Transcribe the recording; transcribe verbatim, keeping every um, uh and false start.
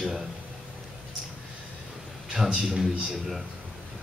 唱其中的一些歌。